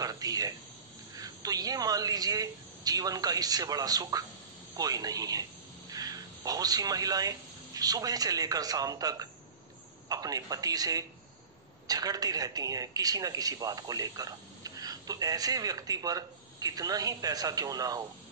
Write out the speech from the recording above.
करती है। तो ये मान लीजिए जीवन का इससे बड़ा सुख कोई नहीं है। बहुत सी महिलाएं सुबह से लेकर शाम तक अपने पति से झगड़ती रहती हैं किसी न किसी बात को लेकर। तो ऐसे व्यक्ति पर कितना ही पैसा क्यों ना हो।